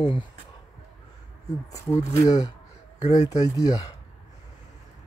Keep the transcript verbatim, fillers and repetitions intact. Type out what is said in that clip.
It would be a great idea.